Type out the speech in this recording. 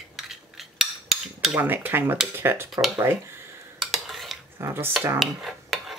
The one that came with the kit probably. So I'll just